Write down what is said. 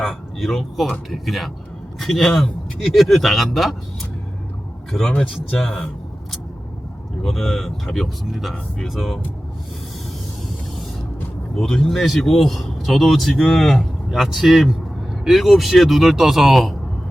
이런 것 같아. 그냥 피해를 당한다? 그러면 진짜 이거는 답이 없습니다. 그래서 모두 힘내시고, 저도 지금 아침 7시에 눈을 떠서.